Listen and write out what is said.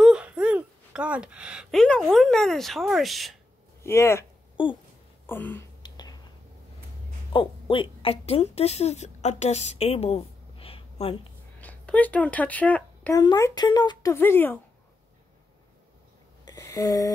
Ooh, God. Being an old man is harsh. Yeah. Ooh, Oh, wait, I think this is a disabled one. Please don't touch that. That might turn off the video.